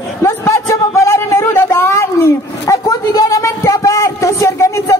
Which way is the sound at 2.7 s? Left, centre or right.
Left.